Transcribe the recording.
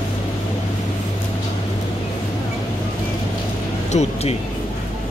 Tutti.